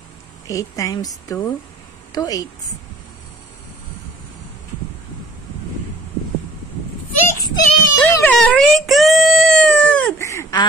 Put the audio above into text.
8 times 2, 2 eights. 16! Very good!